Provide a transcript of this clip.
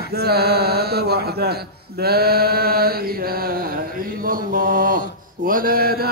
الأحزاب وحده. لا إله إلا الله ولا.